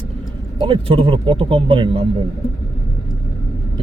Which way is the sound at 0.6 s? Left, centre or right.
Right.